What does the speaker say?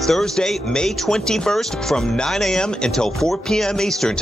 Thursday, May 21st from 9 a.m. until 4 p.m. Eastern.